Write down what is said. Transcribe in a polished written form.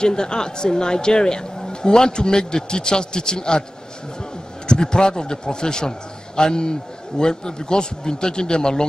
The arts in Nigeria. We want to make the teachers teaching art to be proud of the profession, and because we've been taking them along.